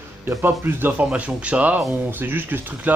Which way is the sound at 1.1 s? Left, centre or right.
Centre.